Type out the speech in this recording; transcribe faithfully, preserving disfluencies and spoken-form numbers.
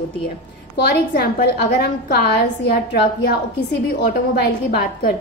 होती है। For example, अगर हम कार्स या ट्रक या किसी भी ऑटोमोबाइल की बात करते